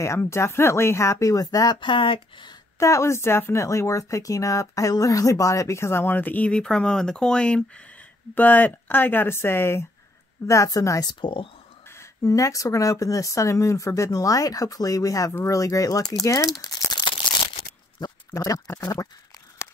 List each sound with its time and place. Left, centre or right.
0.0 s speech: left
1.8 s speech: left
2.8 s speech: left
6.1 s speech: centre
8.4 s speech: left
11.1 s speech: left
11.9 s speech: left
16.5 s crumpling: left
18.0 s a sound: left
18.3 s speech: left